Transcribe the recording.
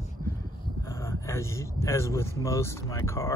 As with most of my cars.